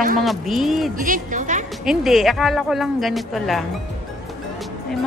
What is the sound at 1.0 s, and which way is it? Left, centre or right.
Speech, centre.